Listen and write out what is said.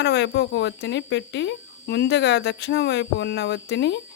వైపు ఒక ఒత్తిని పెట్టి ముందుగా దక్షిణం వైపు ఉన్న ఒత్తిని.